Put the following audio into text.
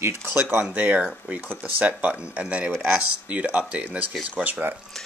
You'd click on there where you click the set button, and then it would ask you to update. In this case, of course, we're not.